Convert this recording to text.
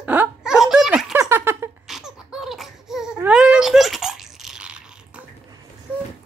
Hah? Kentut. Ayo kentut.